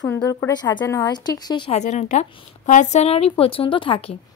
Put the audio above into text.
সুন্দর করে সাজানো হয়, ঠিক সেই সাজানোটা 1 জানুয়ারি পর্যন্ত থাকে।